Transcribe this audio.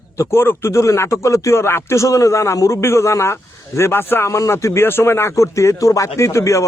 তো করুক, তুই যদি নাটক করলে তুই ওর আত্মীয় স্বজনে জানা, মুরব্বীকে জানা যে বাচ্চা আমার না, তুই বিয়ের সময় না করতি, তোর বাচ্চাই তো বিয়া।